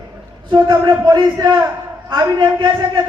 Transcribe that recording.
શું તમને પોલીસ આવીને એમ કહે છે કે?